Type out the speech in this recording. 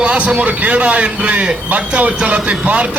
வாசம் ஒரு கேடா என்று பக்தவச்சலத்தை பார்த்து.